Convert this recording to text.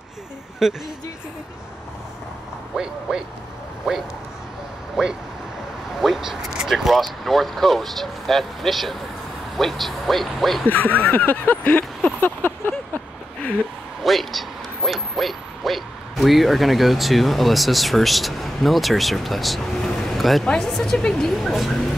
Wait, wait, wait, wait, wait. To cross North Coast at Mission. Wait, wait, wait. Wait, wait, wait, wait. We are going to go to Alyssa's first military surplus. Go ahead. Why is it such a big deal?